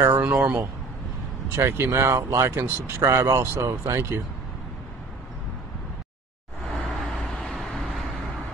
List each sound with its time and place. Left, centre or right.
0.2 s speech: right
1.5 s speech: right
6.7 s vehicle: centre